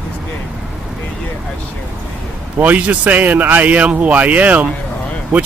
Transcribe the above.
His name, Ehyeh Asher Ehyeh. Well, he's just saying I am who I am, which